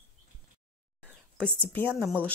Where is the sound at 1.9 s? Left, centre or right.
Centre.